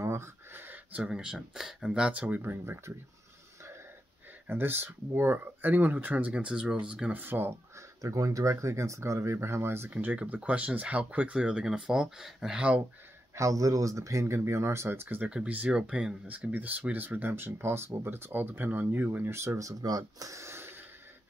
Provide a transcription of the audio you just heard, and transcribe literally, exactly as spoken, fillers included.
Noach, serving Hashem. And that's how we bring victory. And this war, anyone who turns against Israel is going to fall. They're going directly against the God of Abraham, Isaac, and Jacob. The question is, how quickly are they going to fall, and how how little is the pain going to be on our sides? Because there could be zero pain. This could be the sweetest redemption possible, but it's all dependent on you and your service of God.